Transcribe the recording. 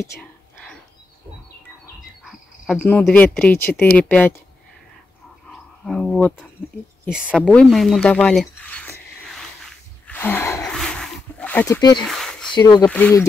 Одну, две, три, четыре, пять. Вот. И с собой мы ему давали. А теперь Серега приедет.